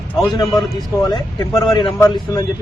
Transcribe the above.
House నెంబర్లు తీసుకోవాలి, temporary నెంబర్లు ఇస్తుందని చెప్పి.